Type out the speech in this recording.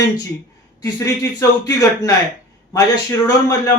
यांची तिसरी ती चौथी घटना आहे. माझ्या शिरढोणमधल्या.